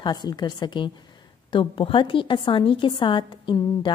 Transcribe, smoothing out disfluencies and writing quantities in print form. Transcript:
हासिल कर सकें। तो बहुत ही आसानी के साथ इन।